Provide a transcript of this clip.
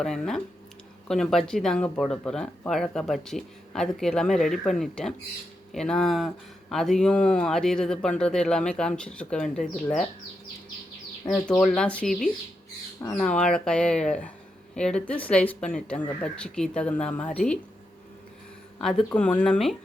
போகிறேன்னா கொஞ்சம் பஜ்ஜி தாங்க போட போகிறேன், வாழைக்காய் பஜ்ஜி. அதுக்கு எல்லாமே ரெடி பண்ணிட்டேன். ஏன்னா அதையும் அரியிறது பண்ணுறது எல்லாமே காமிச்சிட்ருக்க வேண்டியதில்லை. தோல்லாம் சீவி நான் வாழைக்காயை எடுத்து ஸ்லைஸ் பண்ணிட்டேங்க பஜ்ஜிக்கு தகுந்த மாதிரி. அதுக்கு முன்னமே.